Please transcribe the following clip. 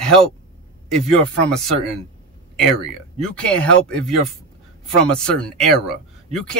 Help if you're from a certain area. You can't help if you're from a certain era. You can't.